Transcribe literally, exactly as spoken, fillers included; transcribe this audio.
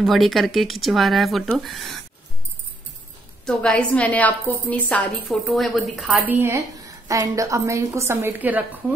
बड़े करके खिंचवा रहा है फोटो। तो गाइज मैंने आपको अपनी सारी फोटो है वो दिखा दी है एंड अब मैं इनको समेट के रखूं।